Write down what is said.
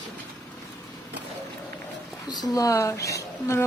Kuzular. Bunlara.